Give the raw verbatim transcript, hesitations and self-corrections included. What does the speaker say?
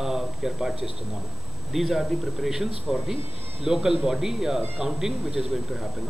ఏర్పాటు చేస్తున్నాము. These are the preparations for the local body counting which is going to happen.